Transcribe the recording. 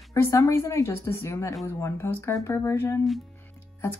For some reason, I just assumed that it was one postcard per version. That's